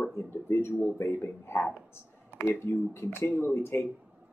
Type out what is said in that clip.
Individual vaping habits. If you continually take